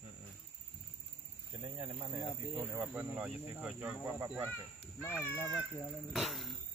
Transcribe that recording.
ကန့ၣ်ညါန့ၣ်မးန့ၣ် အသံသိန့ၣ် ပှၤပၢနလီၤ ယသ့ဃၢၤကၠီကကွၢ်ဘၣ်ပှၢ်တကဲး.